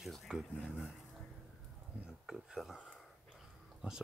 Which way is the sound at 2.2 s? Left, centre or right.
Centre.